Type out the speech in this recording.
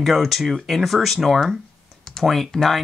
Go to inverse norm, 0.9.